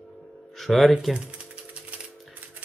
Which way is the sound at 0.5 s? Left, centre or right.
Centre.